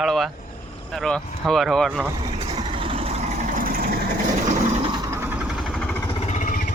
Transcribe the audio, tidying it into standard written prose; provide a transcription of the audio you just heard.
હળવા સારો હવાર હવારનો.